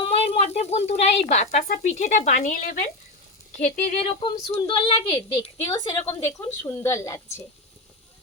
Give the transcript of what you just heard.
সময়ের মধ্যে বন্ধুরা এই বাতাসা পিঠেটা বানিয়ে নেবেন। খেতে যেরকম সুন্দর লাগে, দেখতেও সেরকম দেখুন সুন্দর লাগছে।